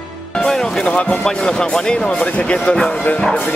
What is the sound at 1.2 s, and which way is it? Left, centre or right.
Speech, centre.